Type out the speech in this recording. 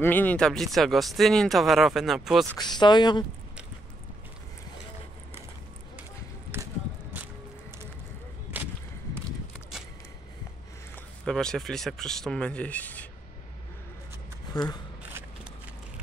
Mini tablica Gostynin, towarowe na Płock stoją. Zobaczcie, flisek przecież tu będzie jeździć.